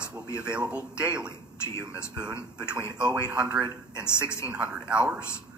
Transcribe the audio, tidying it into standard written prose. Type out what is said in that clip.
Will be available daily to you, Ms. Boone, between 0800 and 1600 hours.